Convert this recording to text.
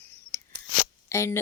And.